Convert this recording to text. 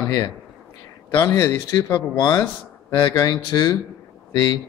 Here. Down here, these two purple wires, they're going to the